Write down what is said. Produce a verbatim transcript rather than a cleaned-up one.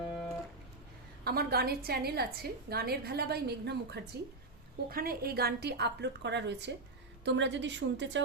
আমার গানের চ্যানেল আছে, গানের ভেলা বাই মেঘনা মুখার্জি, ওখানে এই গানটি আপলোড করা রয়েছে। তোমরা যদি শুনতে চাও।